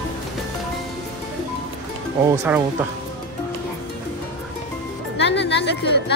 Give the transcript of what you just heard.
사람 없다. 나는.